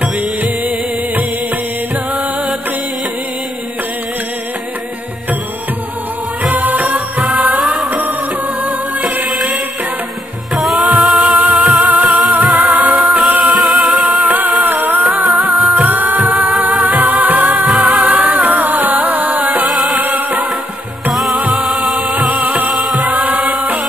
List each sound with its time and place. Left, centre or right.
0.0 s music: right
6.4 s music: right
7.6 s music: centre
9.0 s music: right
10.6 s music: centre
11.1 s music: right
11.3 s music: right
17.6 s music: centre
18.0 s music: right
21.6 s music: centre
22.3 s music: right
22.8 s music: centre
23.2 s music: right